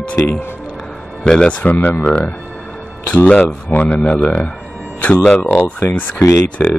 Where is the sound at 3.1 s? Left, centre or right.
Left.